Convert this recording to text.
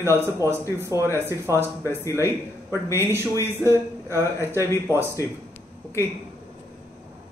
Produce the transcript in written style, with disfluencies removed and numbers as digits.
Is also positive for acid fast bacilli, but main issue is HIV positive. Okay.